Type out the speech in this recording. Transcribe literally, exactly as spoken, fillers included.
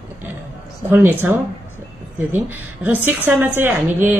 खोल्नेछौँ त्यो दिन। र शिक्षामा चाहिँ हामीले।